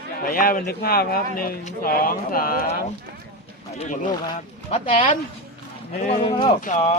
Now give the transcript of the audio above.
ขออนุญาตบันทึกภาพครับหนึ่งสองสาม อีกรูปครับ ป้าแตน หนึ่งสอง